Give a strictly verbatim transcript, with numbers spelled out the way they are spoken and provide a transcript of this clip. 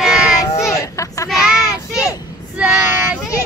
Smash it! Smash it! Smash it!